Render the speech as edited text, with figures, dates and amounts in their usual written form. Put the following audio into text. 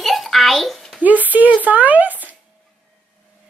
His eyes. You see his eyes?